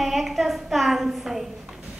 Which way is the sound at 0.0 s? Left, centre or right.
Centre.